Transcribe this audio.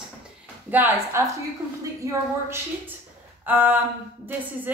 Guys, after you complete your worksheet, this is it.